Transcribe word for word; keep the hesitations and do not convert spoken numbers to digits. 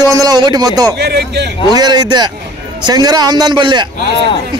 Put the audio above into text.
వందల ఒకటి మొత్తం ఒకే రైతే. శంకర ఆమ్దాన్పల్లి.